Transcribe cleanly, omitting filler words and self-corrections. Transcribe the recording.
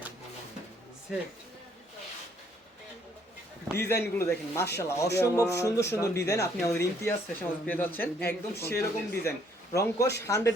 Set. ডিজাইনগুলো দেখেন, মাশাআল্লাহ, অসম্ভব সুন্দর সুন্দর ডিজাইন আপনি আমাদের ইমতিয়াজ ফ্যাশন হাউস পেয়ে যাচ্ছেন। একদম সেরকম ডিজাইন, রংকশ 100।